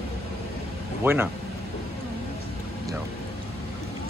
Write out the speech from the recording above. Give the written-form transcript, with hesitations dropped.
Buena. No.